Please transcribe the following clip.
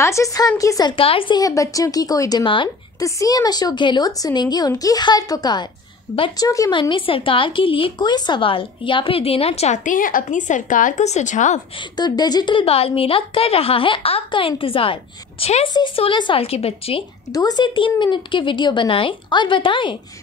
राजस्थान की सरकार से है बच्चों की कोई डिमांड, तो सीएम अशोक गहलोत सुनेंगे उनकी हर पुकार। बच्चों के मन में सरकार के लिए कोई सवाल या फिर देना चाहते हैं अपनी सरकार को सुझाव, तो डिजिटल बाल मेला कर रहा है आपका इंतजार। 6 से 16 साल के बच्चे 2 से 3 मिनट के वीडियो बनाएं और बताएं।